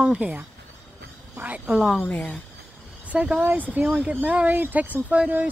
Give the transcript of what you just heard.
Here, right along there. So guys, if you want to get married, take some photos.